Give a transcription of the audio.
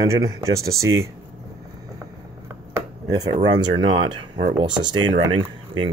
Engine just to see if it runs or not, or it will sustain running, being